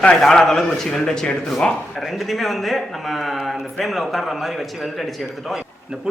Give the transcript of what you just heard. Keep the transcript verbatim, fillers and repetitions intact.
இது ஆடாத அளவுக்கு வச்சு வெல்ட் அடிச்சு எடுத்துருக்கோம். ரெண்டுத்தையுமே வந்து நம்ம இந்த ஃப்ரேமில் உட்கார்ற மாதிரி வச்சு வெல்ட் அடிச்சு எடுத்துட்டோம். இந்த.